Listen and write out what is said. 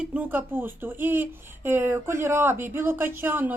Цвітну капусту, і кольрабі, білокачану.